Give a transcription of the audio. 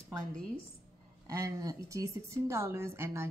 Splendies, and it is $16.99.